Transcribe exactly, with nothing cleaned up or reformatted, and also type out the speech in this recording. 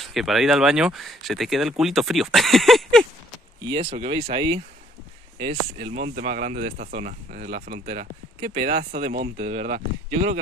Que para ir al baño se te queda el culito frío. Y eso que veis ahí es el monte más grande de esta zona, es la frontera. Qué pedazo de monte, de verdad. Yo creo que